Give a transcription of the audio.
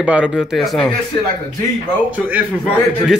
Bottle built that song. That shit like a G, bro. So effing vodka. Get